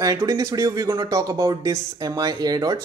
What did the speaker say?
And today in this video we're going to talk about this Mi AirDots.